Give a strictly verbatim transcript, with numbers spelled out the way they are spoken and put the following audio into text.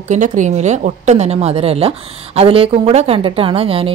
ന്റെ ക്രീമിൽ ഒട്ടും തന്നെ മധുരമല്ല. അതിലേക്കും കൂടെ കണ്ടിട്ടാണ് ഞാൻ.